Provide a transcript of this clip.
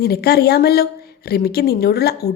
നിനക്കറിയാമല്ലോ, റിമിക്ക് നിന്നോടുള്ള